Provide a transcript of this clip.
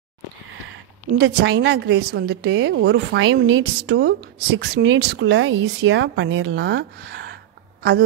இந்த China grace வந்துட்டு ஒரு 5 மினிட்ஸ் டு 6 மினிட்ஸ்க்குள்ளே ஈஸியாக பண்ணிடலாம். அது.